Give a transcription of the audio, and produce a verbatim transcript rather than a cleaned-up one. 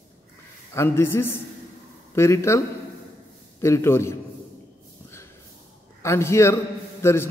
And this is parietal peritoneum. And here there is